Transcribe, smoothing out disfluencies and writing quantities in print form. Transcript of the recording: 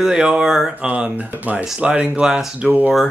Here they are on my sliding glass door.